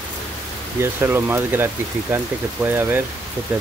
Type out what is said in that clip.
Y eso es lo más gratificante que puede haber, que te